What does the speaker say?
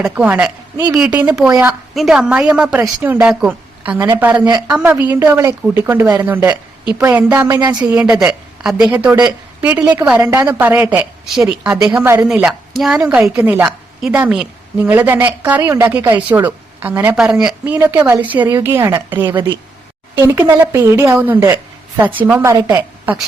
കിടക്കുവാണ്. നീ വീട്ടിൽ നിന്ന് പോയാ നിന്റെ അമ്മായിയമ്മ പ്രശ്നം ഉണ്ടാക്കും. അങ്ങനെ പറഞ്ഞ് അമ്മ വീണ്ടും അവളെ കൂട്ടിക്കൊണ്ടുവരുന്നുണ്ട്. ഇപ്പൊ എന്താ അമ്മ ഞാൻ ചെയ്യേണ്ടത്? അദ്ദേഹത്തോട് വീട്ടിലേക്ക് വരണ്ടാന്ന് പറയട്ടെ? ശരി, അദ്ദേഹം വരുന്നില്ല, ഞാനും കഴിക്കുന്നില്ല. ഇതാ മീൻ, നിങ്ങൾ തന്നെ കറി ഉണ്ടാക്കി കഴിച്ചോളൂ. അങ്ങനെ പറഞ്ഞ് മീനൊക്കെ വലിച്ചെറിയുകയാണ് രേവതി. എനിക്ക് നല്ല പേടിയാവുന്നുണ്ട്. സച്ചിമോൻ വരട്ടെ, പക്ഷെ.